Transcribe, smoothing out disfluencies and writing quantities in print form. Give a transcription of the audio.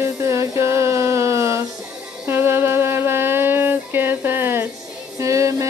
Let's get it.